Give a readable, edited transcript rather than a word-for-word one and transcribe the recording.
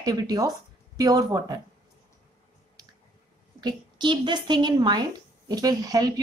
Activity of pure water. Okay, keep this thing in mind. It will help you.